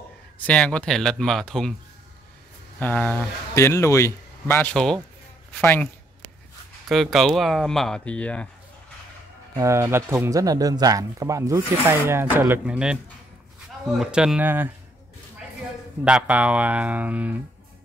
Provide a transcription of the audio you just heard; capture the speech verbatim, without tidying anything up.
Xe có thể lật mở thùng, à, tiến lùi ba số, phanh. Cơ cấu à, mở thì à, à, lật thùng rất là đơn giản. Các bạn rút cái tay à, trợ lực này lên, một chân à, đạp vào à,